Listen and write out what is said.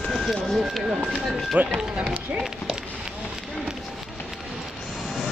Ouais.